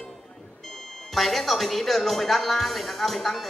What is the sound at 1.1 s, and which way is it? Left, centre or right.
Speech, centre.